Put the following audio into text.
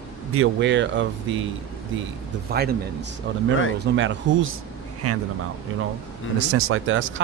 Be aware of the vitamins or the minerals, no matter who's handing them out, you know, in a sense like that. That's